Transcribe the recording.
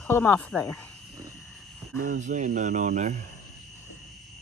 Pull them off there. Not seeing none on there.